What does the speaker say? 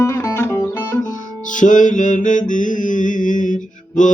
Söyle nedir?